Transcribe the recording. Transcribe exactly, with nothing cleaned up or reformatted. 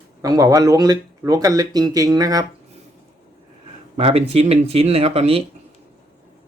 ต้องบอกว่าล้วงลึกล้วงกันลึกจริง ๆ นะครับ มาเป็นชิ้นเป็นชิ้นนะครับ ตอนนี้